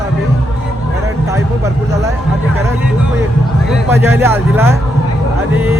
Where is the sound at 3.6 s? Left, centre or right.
Centre.